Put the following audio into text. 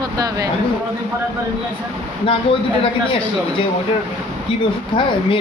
করতে হবে। 15 দিন পরে একবার নিয়ে আসেন। না গো, ওই দুটো রাখে নিয়ে আসছি, ওই যে ওটার কি ওষুধ খায় মেয়ে।